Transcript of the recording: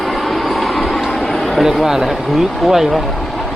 เขาเรียกว่าอะไรครับหือกล้วยป่ะครับ